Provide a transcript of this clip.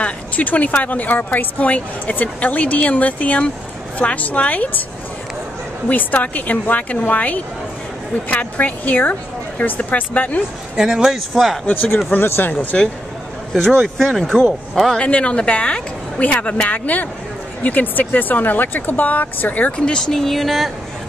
$225 on the R price point. It's an LED and lithium flashlight. We stock it in black and white. We pad print here. Here's the press button. And it lays flat. Let's look at it from this angle, see? It's really thin and cool. All right. And then on the back, we have a magnet. You can stick this on an electrical box or air conditioning unit.